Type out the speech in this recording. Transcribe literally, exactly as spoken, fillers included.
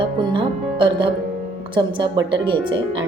पुन्हा अर्धा चमचा बटर घ्यायचं आहे.